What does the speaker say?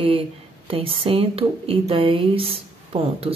Tem 110 pontos.